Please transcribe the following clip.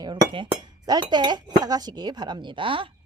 이렇게 쌀 때 사가시기 바랍니다.